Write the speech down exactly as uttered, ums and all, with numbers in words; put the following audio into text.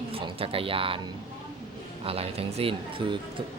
ของจักรยาน อะไรทั้งสิ้นคือ